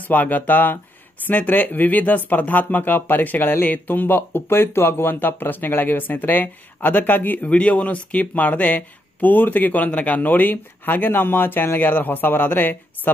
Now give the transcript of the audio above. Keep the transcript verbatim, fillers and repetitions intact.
ಸ್ವಾಗತ. ಸ್ನೇಹಿತರೆ, ವಿವಿಧ ಸ್ಪರ್ಧಾತ್ಮಕ ಪರೀಕ್ಷೆಗಳಲ್ಲಿ ತುಂಬಾ ಉಪಯುಕ್ತವಾಗುವಂಥ ಪ್ರಶ್ನೆಗಳಾಗಿವೆ ಸ್ನೇಹಿತರೆ. ಅದಕ್ಕಾಗಿ ವಿಡಿಯೋವನ್ನು ಸ್ಕಿಪ್ ಮಾಡದೆ ಪೂರ್ತಿಗೆ ಕೊನೆ ತನಕ ನೋಡಿ. ಹಾಗೆ ನಮ್ಮ ಚಾನೆಲ್ಗೆ ಯಾರಾದರೂ ಹೊಸಬರಾದರೆ.